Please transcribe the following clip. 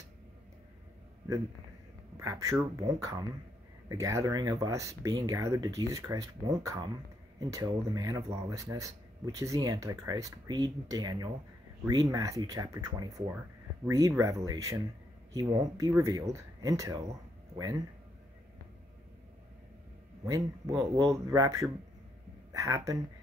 The rapture won't come. The gathering of us being gathered to Jesus Christ won't come until the man of lawlessness, which is the Antichrist. Read Daniel, read Matthew chapter 24, read Revelation. He won't be revealed until when? When will the rapture happen?